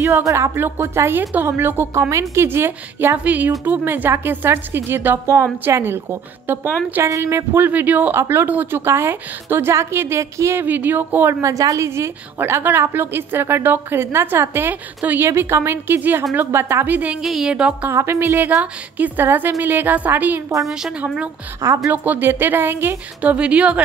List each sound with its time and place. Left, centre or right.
0.0 s a woman's voice: right
2.0 s a woman's voice: right
7.0 s a woman's voice: right
8.2 s a woman's voice: right
10.6 s a woman's voice: right
11.4 s a woman's voice: right; by 17.2 s centre
17.2 s a woman's voice: centre
17.8 s a woman's voice: right
21.5 s a woman's voice: right
21.9 s a woman's voice: right
23.3 s a woman's voice: centre